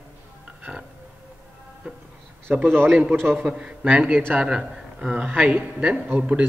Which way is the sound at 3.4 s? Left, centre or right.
Centre.